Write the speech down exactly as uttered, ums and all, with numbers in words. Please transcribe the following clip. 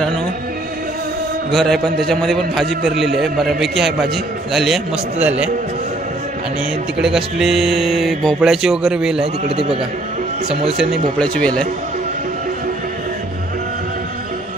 मित्रांनो, घर आहे, पण त्याच्यामध्ये पण भाजी पेरलेली आहे. बऱ्यापैकी आहे, भाजी झाली आहे, मस्त झाली आहे. आणि तिकडे कसली भोपळ्याची वगैरे वेल आहे तिकडे, ते बघा समोरच्यानी भोपळ्याची वेल आहे.